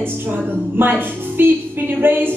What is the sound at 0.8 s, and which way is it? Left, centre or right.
Speech, right.